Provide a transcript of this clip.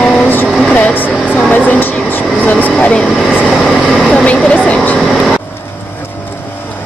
Os de concreto, que são mais antigos, tipo dos anos 40. Assim. Também interessante.